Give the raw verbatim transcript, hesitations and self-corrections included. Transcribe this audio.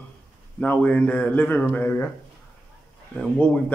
Now we're in the living room area, and what we've done.